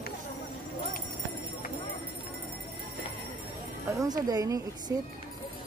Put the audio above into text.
Ayun sa dining exit.